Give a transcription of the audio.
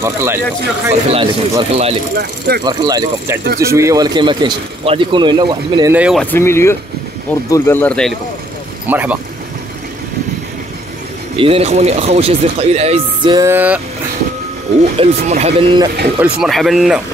تبارك الله عليكم، تبارك الله عليكم، تبارك الله عليكم، تبارك الله عليكم. تعذبتوا شوية ولكن ما كاينش واحد يكونوا هنا، واحد من هنايا، واحد في ال milieu، وردوا البال الله يرضي عليكم. مرحبا. إذا اخواني اخواتي أصدقائي الأعزاء، وألف مرحبا وألف مرحبا.